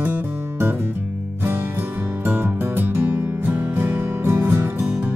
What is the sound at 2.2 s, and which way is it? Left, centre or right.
Music, right.